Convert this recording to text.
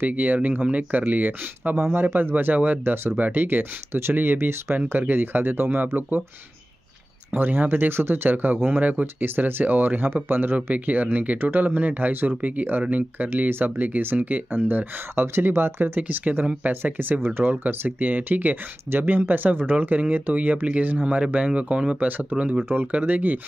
की अर्निंग हमने कर ली है। अब हमारे पास बचा हुआ है 10 रुपया, ठीक है। तो चलिए ये भी स्पेंड करके दिखा देता हूँ मैं आप लोग को। और यहाँ पे देख सकते हो चरखा घूम रहा है कुछ इस तरह से। और यहाँ पे 15 रुपये की अर्निंग है। टोटल हमने 250 रुपये की अर्निंग कर ली इस एप्लीकेशन के अंदर। अब चलिए बात करते हैं कि इसके अंदर हम पैसा कैसे विड्रॉल कर सकते हैं, ठीक है। जब भी हम पैसा विड्रॉल करेंगे तो ये एप्लीकेशन हमारे बैंक अकाउंट में पैसा तुरंत विड्रॉल कर देगी।